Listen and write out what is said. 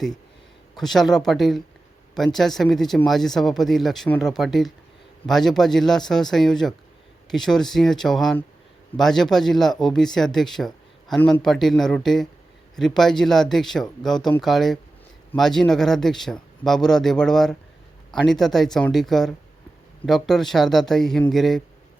खुशालराव पाटील, पंचायत समितीचे माजी सभापती लक्ष्मणराव पाटील, भाजपा जिल्हा सहसंयोजक किशोरसिंह चौहान, भाजपा जिल्हा OBC अध्यक्ष हनुमंत पाटील नरोटे, रिपाई जिल्हा अध्यक्ष गौतम काळे, माजी नगराध्यक्ष बाबुराव देबडवार, अनिताताई चौंडीकर, डॉक्टर शारदाताई हिमगिरे.